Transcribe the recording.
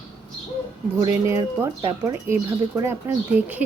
ভরে নেওয়ার পর তারপর এইভাবে করে আপনার দেখে।